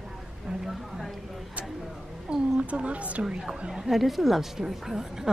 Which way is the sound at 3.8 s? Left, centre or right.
Centre.